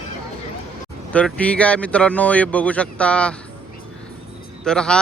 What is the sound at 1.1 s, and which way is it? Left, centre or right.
Speech, centre.